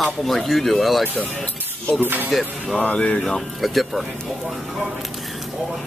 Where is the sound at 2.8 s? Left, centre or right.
Left.